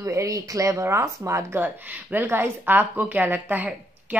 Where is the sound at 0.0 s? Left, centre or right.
Right.